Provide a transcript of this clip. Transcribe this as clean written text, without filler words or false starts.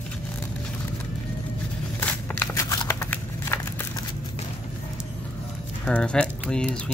Perfect. Please.